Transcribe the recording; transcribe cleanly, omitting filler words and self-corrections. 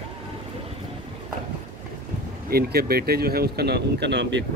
इनके बेटे जो है उनका नाम भी।